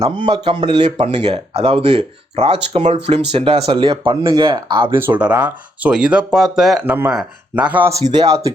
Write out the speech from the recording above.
நம்ம கம்பெனிலே பண்ணுங்க, அதாவது ராஜ்கமல் ஃபிலிம்ஸ் இன்டர்நேஷனல்லே பண்ணுங்க அப்படின்னு சொல்கிறாராம். ஸோ இதை பார்த்த நம்ம நகாஸ் இதயாத்து.